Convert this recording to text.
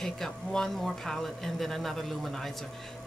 Pick up one more palette and then another luminizer.